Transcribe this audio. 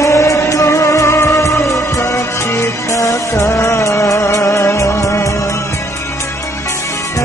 এত কাছে থাকা।